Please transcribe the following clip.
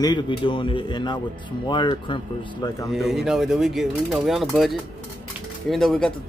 Need to be doing it and not with some wire crimpers like I'm doing. You know, we on a budget. Even though we got the